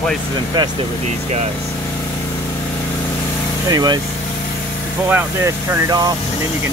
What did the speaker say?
Place is infested with these guys. Anyways, you pull out this, turn it off, and then you can